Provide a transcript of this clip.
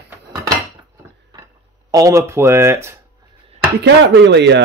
On a plate. You can't really